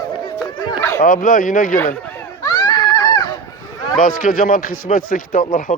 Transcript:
Abla yine gelin. Başka zaman kısmetse kitaplara.